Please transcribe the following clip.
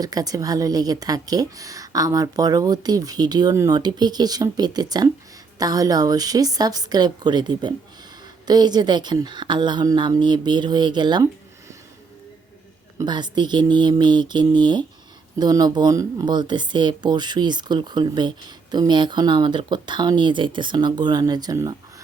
কাছে ভালো লেগে থাকে, আমার পরবর্তী ভিডিওর নোটিফিকেশন পেতে চান, তাহলে অবশ্যই সাবস্ক্রাইব করে দিবেন। তো এই যে দেখেন, আল্লাহর নাম নিয়ে বের হয়ে গেলাম ভাস্তিকে নিয়ে, মেয়েকে নিয়ে। দোনো বোন বলতেছে পরশু স্কুল খুলবে, তুমি এখন আমাদের কোথাও নিয়ে যাইতেছো না ঘোরানোর জন্য।